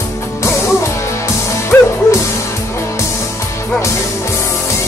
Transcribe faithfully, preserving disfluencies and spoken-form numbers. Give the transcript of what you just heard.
(no speech)